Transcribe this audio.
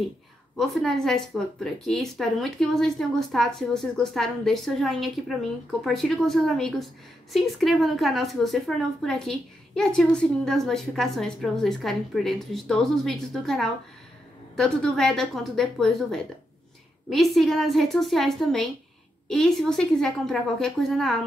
Vou finalizar esse vlog por aqui. Espero muito que vocês tenham gostado. Se vocês gostaram, deixe seu joinha aqui pra mim, compartilhe com seus amigos, se inscreva no canal se você for novo por aqui e ative o sininho das notificações pra vocês ficarem por dentro de todos os vídeos do canal, tanto do Veda quanto depois do Veda. Me siga nas redes sociais também. E se você quiser comprar qualquer coisa na Amazon,